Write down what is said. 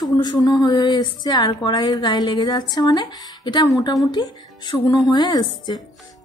শুকনো শুকনো হয়ে এসছে আর কড়াইয়ের গায়ে লেগে যাচ্ছে, মানে এটা মোটামুটি শুকনো হয়ে এসছে।